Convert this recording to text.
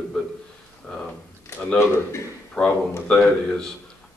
But another problem with that is